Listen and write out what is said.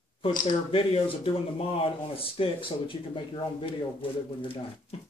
Put their videos of doing the mod on a stick so that you can make your own video with it when you're done.